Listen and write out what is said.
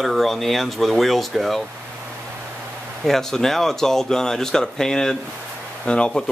On the ends where the wheels go. Yeah, so now it's all done. I just got to paint it, and I'll put the